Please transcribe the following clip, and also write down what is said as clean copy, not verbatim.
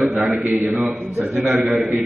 దానికి సజ్జనార్ గారికి.